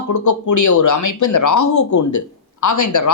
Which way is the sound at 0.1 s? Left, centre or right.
Left.